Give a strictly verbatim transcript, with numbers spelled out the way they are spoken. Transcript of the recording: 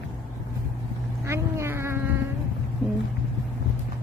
안녕. 응.